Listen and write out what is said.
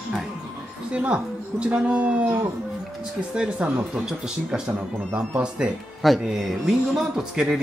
はい。で、まあ、こちらのチキスタイルさんのとちょっと進化したのはこのダンパーステイ、ウィングマウントつけれる。